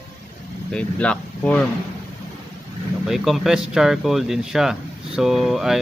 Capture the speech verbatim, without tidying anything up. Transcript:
Okay, black form. Okay, compressed charcoal din siya. So, I